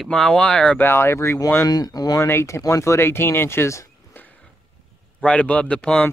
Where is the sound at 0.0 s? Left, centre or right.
Centre.